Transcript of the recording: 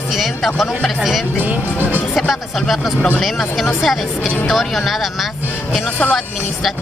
Presidenta o con un presidente que sepa resolver los problemas, que no sea de escritorio nada más, que no solo administrativo.